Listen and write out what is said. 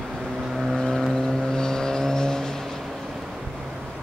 (no speech)